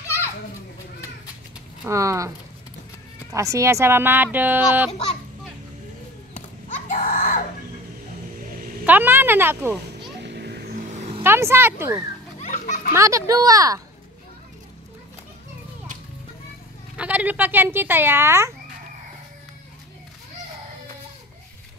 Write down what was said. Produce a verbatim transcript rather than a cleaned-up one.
Ah. Kasih ya sama Madep. Kam mana anakku? Kam satu. Madep dua. Angkat dulu pakaian kita ya.